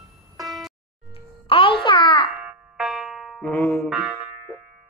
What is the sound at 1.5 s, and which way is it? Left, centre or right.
Music for children, left.